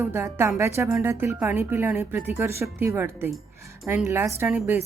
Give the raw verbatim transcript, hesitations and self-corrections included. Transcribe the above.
चौदा, तांब्याच्या भांड्यातील पाणी पिल्याने प्रतिकारशक्ती वाढते. अँड लास्ट आणि बेस्ट.